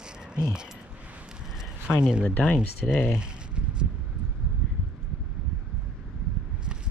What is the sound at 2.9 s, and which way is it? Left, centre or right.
Speech, left.